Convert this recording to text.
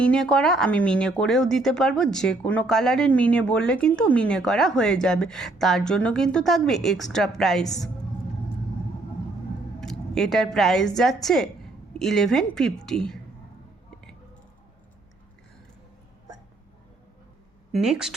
মিনে করা, আমি মিনে করেও দিতে পারবো, যে কোনো কালারের মিনে বললে কিন্তু মিনে করা হয়ে যাবে, তার জন্য কিন্তু থাকবে এক্সট্রা প্রাইস। এটার প্রাইস যাচ্ছে 1150। নেক্সট।